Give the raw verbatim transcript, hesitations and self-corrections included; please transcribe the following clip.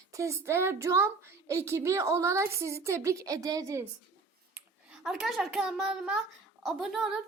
Testere nokta com ekibi olarak sizi tebrik ederiz. Arkadaşlar, kanalıma abone olup